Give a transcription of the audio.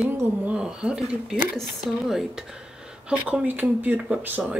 Wow, how did you build the site? How come you can build website?